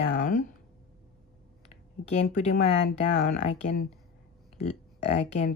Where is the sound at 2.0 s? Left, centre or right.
Left.